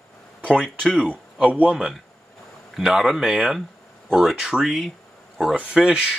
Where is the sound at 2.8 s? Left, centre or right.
Centre.